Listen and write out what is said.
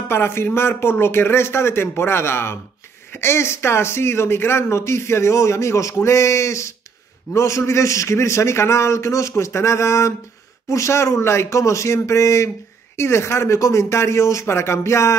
Para firmar por lo que resta de temporada. Esta ha sido mi gran noticia de hoy, amigos culés. No os olvidéis suscribirse a mi canal, que no os cuesta nada, pulsar un like como siempre y dejarme comentarios para cambiar.